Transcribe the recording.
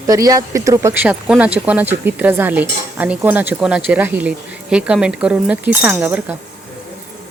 तर या पितृपक्षात कोणाचे कोणाचे पित्र झाले आणि कोणाचे कोणाचे राहिले हे कमेंट करून नक्की सांगा बरं का.